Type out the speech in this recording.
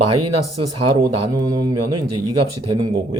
마이너스 4로 나누면은 이제 이 값이 되는 거고요.